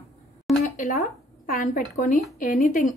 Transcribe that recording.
ఇలా ప్యాన్ పెట్టుకొని ఎనీథింగ్.